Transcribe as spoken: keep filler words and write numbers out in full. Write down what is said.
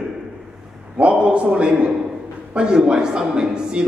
我告訴你們，不要為生命思慮。